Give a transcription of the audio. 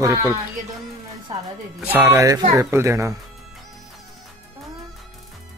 Apple. हाँ, ये दोनों सारा दे दिया। सारा A for Apple देना।